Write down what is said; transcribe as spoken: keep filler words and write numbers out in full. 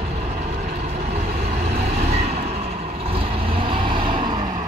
(no speech)